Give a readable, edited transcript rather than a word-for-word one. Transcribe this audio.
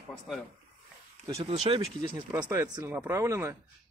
Поставил. То есть эти шайбочки здесь неспроста, это целенаправленно.